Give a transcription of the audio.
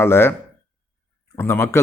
அந்த மக்கள்.